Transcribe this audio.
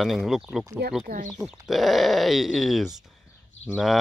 Running. Look, look, look, look, look, look. There he is.